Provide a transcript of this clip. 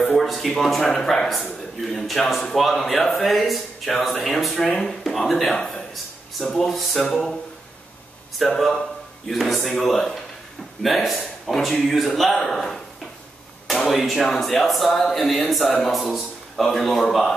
Therefore, just keep on trying to practice with it. You're going to challenge the quad on the up phase, challenge the hamstring on the down phase. Simple, simple step up using a single leg. Next, I want you to use it laterally. That way you challenge the outside and the inside muscles of your lower body.